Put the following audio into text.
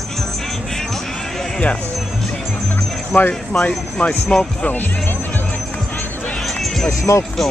Yes. My smoke film. My smoke film.